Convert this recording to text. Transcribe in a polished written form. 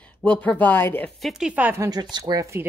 Will provide 5,500 square feet.